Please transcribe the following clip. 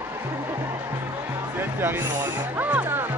C'est elle qui arrive normalement.